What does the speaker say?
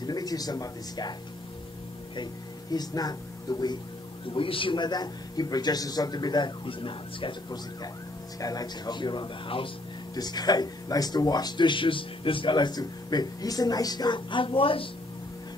Let me tell you something about this guy. Okay? He's not the way you see him like that. He projects himself to be that. He's not. This guy's a pussy cat. This guy likes to help me around the house. This guy likes to wash dishes. This guy likes to, man, he's a nice guy. I was.